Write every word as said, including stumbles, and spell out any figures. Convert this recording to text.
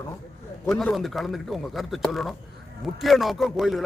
கொஞ்சம் வந்து கலந்துக்கிட்டு உங்க கருத்தை சொல்லணும். முக்கிய நோக்கம் கோயில்களை.